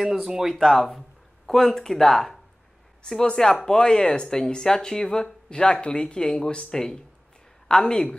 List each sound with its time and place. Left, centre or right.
0.0 s speech: centre
0.6 s speech: centre